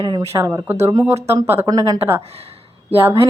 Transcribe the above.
నిమిషాల వరకు. దుర్ముహూర్తం 11 గంటల 50.